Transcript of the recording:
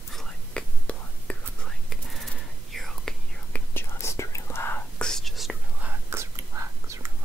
Flick, pluck, flick. You're okay, you're okay. Just relax, just relax, relax, relax.